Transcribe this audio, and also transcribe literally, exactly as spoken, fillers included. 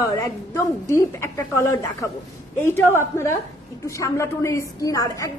একদম ডিপ একটা কালার দেখাবো। এইটাও আপনারা একটু শ্যামলা টোনের স্কিন আর।